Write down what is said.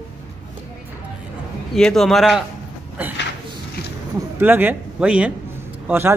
ये तो हमारा प्लग है वही है, और साथ।